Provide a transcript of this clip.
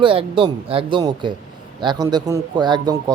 একদম একদম ওকে। এখন দেখুন একদম।